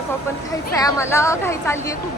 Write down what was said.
पण खायचं आहे आम्हाला, घाई चालली आहे खूप.